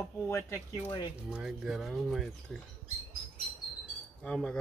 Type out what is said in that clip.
Up who tek it away. My God Almighty. Oh my God.